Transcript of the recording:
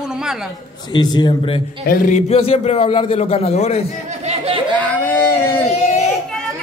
Uno mala. Sí, siempre. El Ripio siempre va a hablar de los ganadores. A ver.